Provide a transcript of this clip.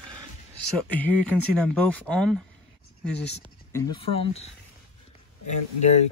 So here you can see them both on. This is in the front, and there you